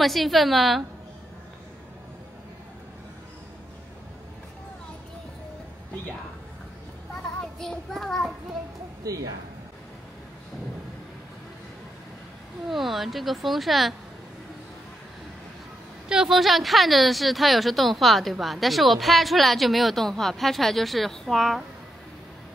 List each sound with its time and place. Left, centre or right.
0.0 s a woman's voice: centre
7.5 s a woman's voice: centre
9.0 s speech: right
12.6 s a woman's voice: centre
16.1 s a woman's voice: centre